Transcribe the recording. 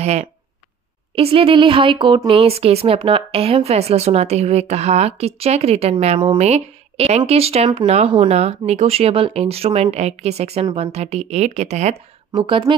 है। इसलिए Delhi high court ने इस केस में अपना अहम फैसला सुनाते हुए कहा कि check return memo में बैंक के स्टैंप ना होना negotiable instrument act के सेक्शन 138 के तहत मुकदमे।